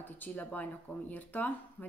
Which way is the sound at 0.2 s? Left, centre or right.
Left.